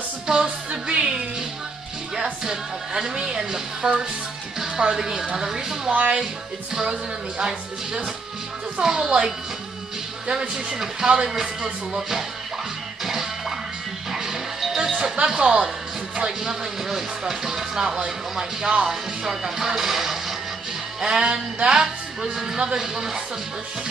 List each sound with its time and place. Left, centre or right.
0.3 s music: right
2.4 s speech: centre
5.9 s speech: right
6.7 s speech: centre
11.1 s speech: centre
13.0 s music: centre
14.8 s speech: centre
18.9 s speech: centre
21.0 s speech: centre